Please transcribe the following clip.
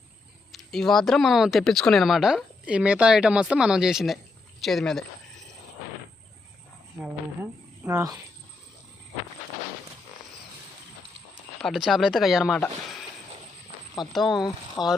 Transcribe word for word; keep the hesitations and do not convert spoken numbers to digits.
ఇవి మాత్రం మనం తెప్పించుకునే అనమాట. ఈ మిగతా ఐటమ్ మొత్తం మనం చేసిందే చేతి మీదే. పడ్డ చేపలు అయితే అయ్యారన్నమాట. మొత్తం ఆరు.